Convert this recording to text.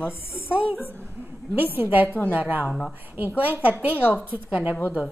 Saj mislim, da je to naravno. In ko enkrat tega občutka ne bodo.